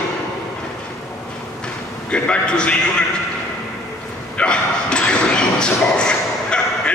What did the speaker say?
Get back to the unit. I will hold them off.